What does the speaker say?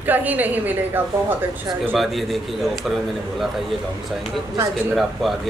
कहीं नहीं मिलेगा। बहुत अच्छा। इसके बाद ये देखिए जो ऑफर में मैंने बोला था ये गाउन्स आएंगे, जिसके अंदर आपको आगे।